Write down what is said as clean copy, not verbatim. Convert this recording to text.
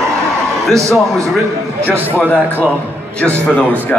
This song was written just for that club, just for those guys.